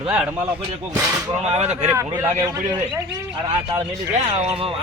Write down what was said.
હડમાલો પડ્યો, કોક મહેમાન પરોણો આવે તો ઘરે ભૂંડું લાગે એવું પડ્યું છે. અરે આ તાળ મેલી છે આમ.